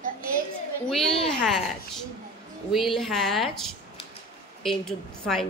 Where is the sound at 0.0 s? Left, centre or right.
Right.